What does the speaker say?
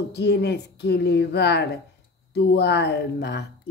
Tienes que elevar tu alma.